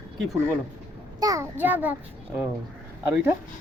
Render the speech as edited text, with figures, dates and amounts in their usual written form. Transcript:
কি ফুল বলো? জবা। ও, আর ওইটা?